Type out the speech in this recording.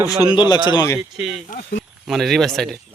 খুব সুন্দর লাগছে তোমাকে, মানে রিভার সাইডে।